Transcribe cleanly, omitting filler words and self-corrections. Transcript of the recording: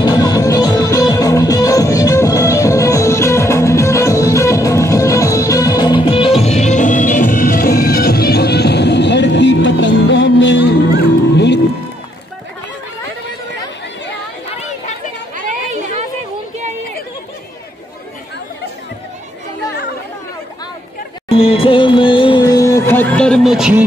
लड़ती पतंगों में अरे यहाँ से घूम के आइए। में खद्दर में।